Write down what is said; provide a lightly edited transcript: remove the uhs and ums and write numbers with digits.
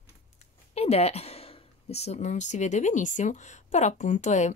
Ed è, adesso non si vede benissimo, però appunto è